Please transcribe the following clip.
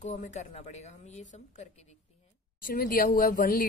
को हमें करना पड़ेगा। हम ये सब करके देखते हैं। क्वेश्चन में दिया हुआ है 1 लीटर।